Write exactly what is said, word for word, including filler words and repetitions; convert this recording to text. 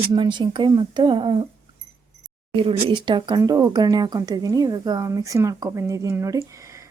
ಮೆಣಸಿನ್ಕಾಯಿ ಮತ್ತು ಈರುಳ್ಳಿ ಇಷ್ಟು ಹಾಕ್ಕೊಂಡು ಒಗ್ಗರಣೆ ಹಾಕ್ಕೊತಿದ್ದೀನಿ. ಇವಾಗ ಮಿಕ್ಸಿ ಮಾಡ್ಕೊಬಂದಿದ್ದೀನಿ ನೋಡಿ.